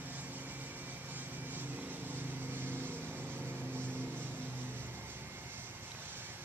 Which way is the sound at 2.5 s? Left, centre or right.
Right.